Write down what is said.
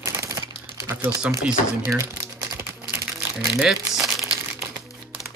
I feel some pieces in here. And it's...